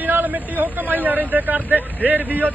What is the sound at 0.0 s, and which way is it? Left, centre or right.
Speech, right.